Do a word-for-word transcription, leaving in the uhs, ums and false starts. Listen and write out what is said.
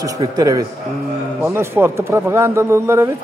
Түспүттэр эбит. Онно спорту пропагандалыыллар эбит.